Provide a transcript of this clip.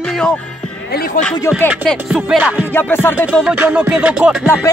Mío. Elijo el tuyo que te supera y a pesar de todo yo no quedo con la pena.